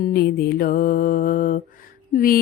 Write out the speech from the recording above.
సన్నిధిలో.